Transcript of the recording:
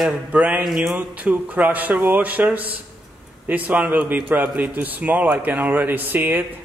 I have brand new two crusher washers. This one will be probably too small, I can already see it.